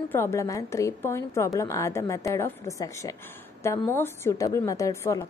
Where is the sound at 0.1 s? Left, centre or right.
Centre.